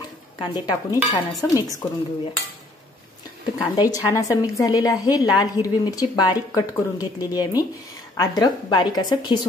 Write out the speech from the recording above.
कांदे टाकूनही छान असं मिक्स करून घेऊया. तर कांदाही छान असा मिक्स झालेला आहे. लाल हिरवी मिरची बारीक कट करून घेतलेली आहे मी. अद्रक बारीक असं खिसून.